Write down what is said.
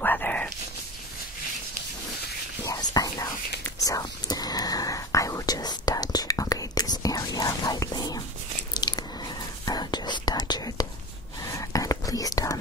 Weather. Yes, I know. So I will just touch, okay, this area lightly. I'll just touch it. And please tell